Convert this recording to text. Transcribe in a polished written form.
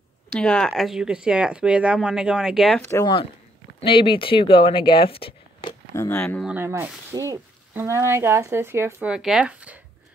I got, as you can see, I got three of them. One to go in a gift, and one, maybe two go in a gift. And then one I might keep. And then I got this here for a gift.